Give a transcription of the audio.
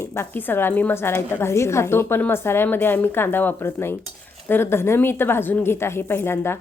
बाकी सगळा मी मसाला इथं घरी खातो, पण मसाल्यामध्ये आम्ही कांदा वापरत नाही. तर धनं मी इथं भाजून घेत आहे पहिल्यांदा.